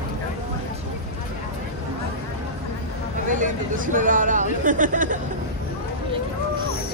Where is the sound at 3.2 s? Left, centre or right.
Right.